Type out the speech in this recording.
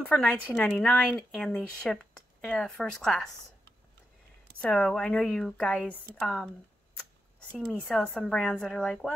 For $19.99, and they shipped first class. So I know you guys see me sell some brands that are like, well,